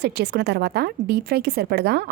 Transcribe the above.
Set చేసుకున్న తర్వాత deep ఫ్రైకి సరిపడగా.